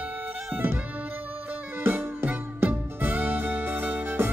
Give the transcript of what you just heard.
(no speech)